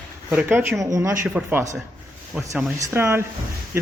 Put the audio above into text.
Перекачуємо у наші фарфаси. Ось ця магістраль.